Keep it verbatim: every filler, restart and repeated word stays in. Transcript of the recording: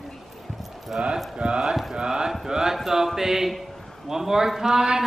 Good, good, good, good, Sophie. One more time.